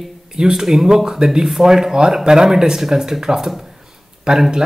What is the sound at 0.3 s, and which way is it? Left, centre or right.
Speech, centre.